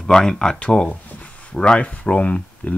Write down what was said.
Buying at all, right from the